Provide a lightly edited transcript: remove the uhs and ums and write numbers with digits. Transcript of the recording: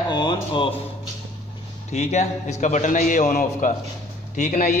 On off, ठीक है, इसका बटन है ये ऑन ऑफ का, ठीक है ना। ये।